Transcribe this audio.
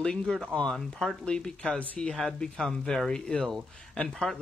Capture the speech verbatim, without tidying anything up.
Lingered on, partly because he had become very ill, and partly.